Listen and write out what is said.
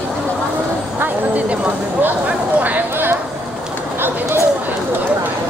はい、こっち出ます。